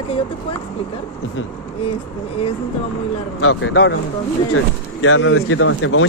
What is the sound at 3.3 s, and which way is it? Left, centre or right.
Speech, left.